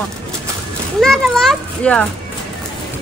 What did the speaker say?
Another one? Yeah.